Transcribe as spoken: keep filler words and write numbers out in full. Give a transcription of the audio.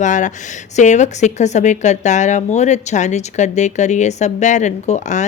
सेवक सिख सभै करतारा। मो रच्छा निज कर दै करियै, सब बैरन को आज।